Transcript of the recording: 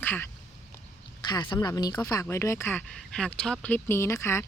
ค่ะ ค่ะสำหรับวันนี้ก็ฝากไว้ด้วยค่ะ หากชอบคลิปนี้นะคะ